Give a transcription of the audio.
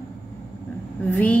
V.